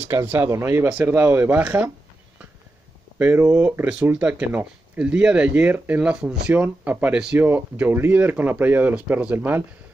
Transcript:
Descansado, ¿no? Iba a ser dado de baja, pero resulta que no. El día de ayer en la función apareció Joe Líder con la playa de los Perros del Mal.